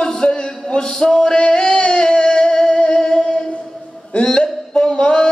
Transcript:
زلفو سورې لږ په ما.